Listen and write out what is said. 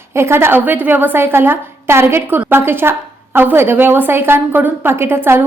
एखाद्या अवैध व्यावसायिकाला टार्गेट करून बाकीच्या अवैध व्यावसायिकांकडून पाकिटं चालू.